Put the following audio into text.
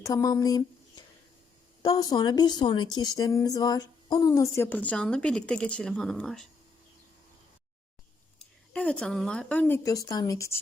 Tamamlayayım. Daha sonra bir sonraki işlemimiz var. Onun nasıl yapılacağını birlikte geçelim hanımlar. Evet hanımlar, örnek göstermek için.